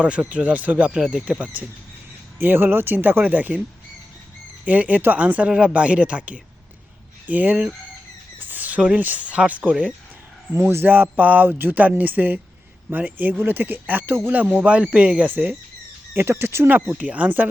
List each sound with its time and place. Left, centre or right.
0.0 s speech: centre
0.9 s speech: centre
2.4 s speech: right
4.6 s speech: right
8.4 s a sound: right
9.0 s speech: right
10.5 s speech: right
14.5 s speech: centre; by 16.7 s right
16.9 s speech: right